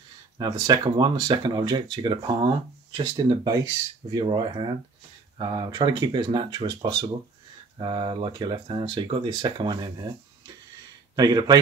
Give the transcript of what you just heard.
Now the second one, the second object, you've got a palm just in the base of your right hand. Try to keep it as natural as possible, like your left hand. So you've got the second one in here. Now you're going to place